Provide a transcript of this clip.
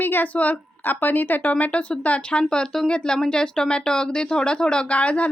गॅसवर आपण इथे टोमॅटोसुद्धा छान परतून घेतला, म्हणजेच टोमॅटो अगदी थोडं थोडं गाळ झालं.